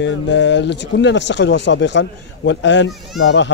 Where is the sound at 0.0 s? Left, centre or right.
Left.